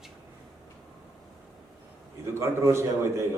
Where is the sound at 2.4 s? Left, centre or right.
Right.